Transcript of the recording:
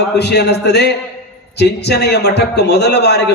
ಖುಷಿ ಅನಿಸ್ತದೆ. ಚಿಂಚನೆಯ ಮಠಕ್ಕೆ ಮೊದಲ ಬಾರಿಗೆ.